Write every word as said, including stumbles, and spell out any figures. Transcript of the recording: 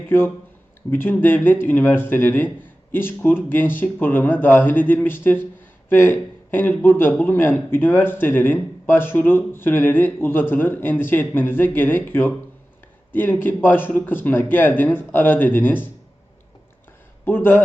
Yok. Bütün devlet üniversiteleri İşkur Gençlik Programı'na dahil edilmiştir ve henüz burada bulunmayan üniversitelerin başvuru süreleri uzatılır. Endişe etmenize gerek yok. Diyelim ki başvuru kısmına geldiniz, ara dediniz. Burada